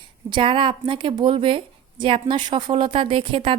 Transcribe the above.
যারা আপনাকে বলবে যে আপনার সফলতা দেখে তাদের।